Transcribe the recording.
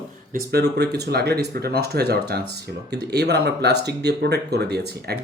ডিসপ্লের উপরে কিছু লাগলে ডিসপ্লেটা নষ্ট হয়ে যাওয়ার চান্স ছিল, কিন্তু এইবার আমরা প্লাস্টিক দিয়ে প্রোটেক্ট করে দিয়েছি।